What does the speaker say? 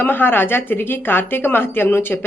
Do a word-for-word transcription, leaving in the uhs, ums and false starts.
మహారాజా, తిరిగి కార్తీక మహత్యంను చెప్ప.